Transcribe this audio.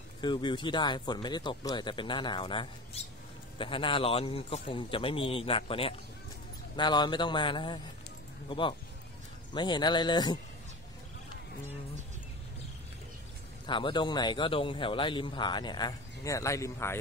คือวิวที่ได้ฝนไม่ได้ตกด้วย แต่เป็นหน้าหนาวนะ แต่ถ้าหน้าร้อนก็คงจะไม่มีหนักกว่านี้ หน้าร้อนไม่ต้องมานะฮะ ก็บอก ไม่เห็นอะไรเลย ถามว่าดงไหนก็ดงแถวไร่ริมผาเนี่ยอะเนี่ยไร่ริมผา